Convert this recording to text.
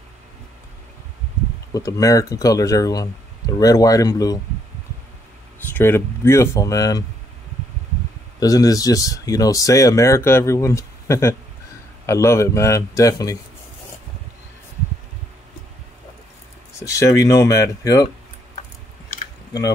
With American colors, everyone. The red, white, and blue. Straight up beautiful, man. Doesn't this just, you know, say America, everyone? I love it, man. Definitely. It's a Chevy Nomad. Yep. I'm gonna